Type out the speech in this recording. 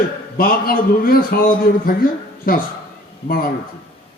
বাঘ আর ধরিয়া সারা দিয়ে থাকিয়া শেষ, মারা গেছে।